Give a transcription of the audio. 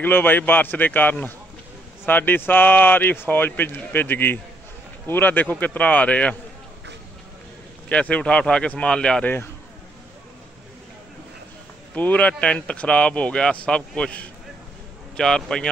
लो भाई, बारिश के कारण साडी सारी फौज भिज गई पूरा। देखो कितना आ रहे हैं, कैसे उठा उठा के सामान ले आ रहे हैं। पूरा टेंट खराब हो गया, सब कुछ चार पहिया।